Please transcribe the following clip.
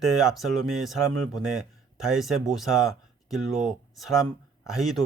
그때 압살롬이 사람을 보내 다윗의 모사 길로 사람.